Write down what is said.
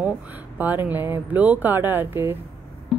பாருங்களேன், எவ்வளோ காடாக இருக்குது.